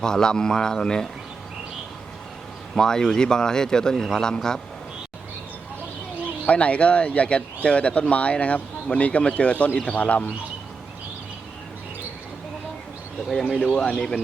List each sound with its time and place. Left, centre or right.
0.0 s speech: centre
2.7 s speech: centre
6.4 s speech: left
13.6 s speech: left
13.9 s speech: centre